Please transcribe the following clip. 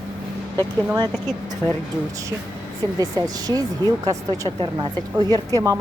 Такі, ну вони такі твердючі. 76, гілка 114. Огірки мама.